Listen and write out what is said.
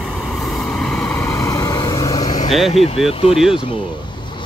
RV Turismo.